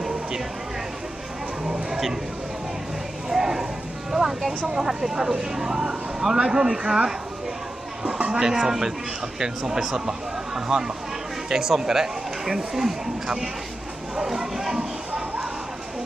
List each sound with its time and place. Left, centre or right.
1.6 s a sound: centre
3.2 s clip-clop: centre
4.1 s a sound: centre
4.6 s speech: centre
8.3 s speech: centre
14.2 s bow-wow: centre